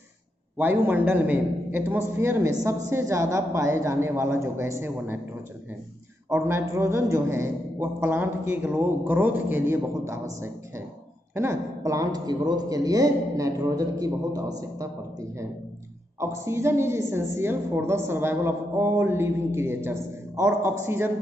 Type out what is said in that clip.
वायुमंडल में, एटमॉस्फेयर में सबसे ज़्यादा पाए जाने वाला जो गैस है वो नाइट्रोजन है। और नाइट्रोजन जो है वह प्लांट के ग्रोथ के लिए बहुत आवश्यक है, है ना। प्लांट की ग्रोथ के लिए नाइट्रोजन की बहुत आवश्यकता पड़ती है। Oxygen is essential for the survival of all living creatures. और ऑक्सीजन।